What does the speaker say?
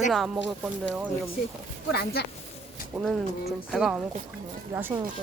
안 먹을 건데요. 이러면서. 꿀 앉아. 오늘은 좀 배가 안 고파요. 야식을.